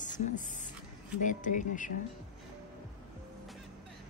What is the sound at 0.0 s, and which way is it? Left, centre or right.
Speech, centre.